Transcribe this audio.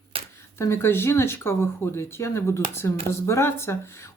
Там якась жіночка виходить, я не буду цим розбиратися.